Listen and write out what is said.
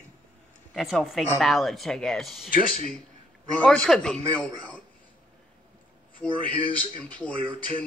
That's all fake ballots, I guess. Jesse runs Or it could be. A mail route for his employer, 10.